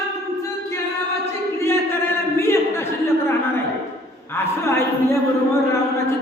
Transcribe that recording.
तुमचं तेरावाची क्रिया करायला मी एकटा शिल्लक राहणार आहे. असं ऐकल्याबरोबर रावणाची.